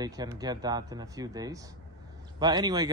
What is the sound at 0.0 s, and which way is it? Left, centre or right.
Speech, centre.